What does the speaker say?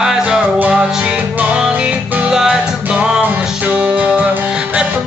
Eyes are watching, longing for lights along the shore. Let the